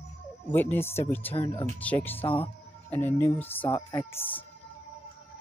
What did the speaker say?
Witness the return of Jigsaw and the new Saw X.